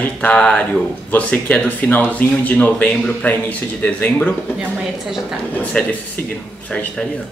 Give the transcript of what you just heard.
Sagitário, você que é do finalzinho de novembro para início de dezembro. Minha mãe é de Sagitário. Você é desse signo, sagitariano.